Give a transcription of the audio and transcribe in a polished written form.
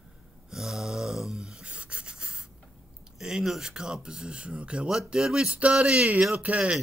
English composition. Okay, what did we study? Okay,